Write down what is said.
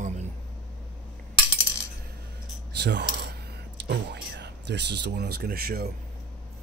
So, oh yeah, this is the one I was going to show.